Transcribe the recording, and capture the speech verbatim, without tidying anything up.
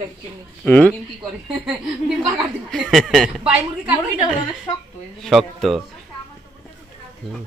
হুম? শক্ত।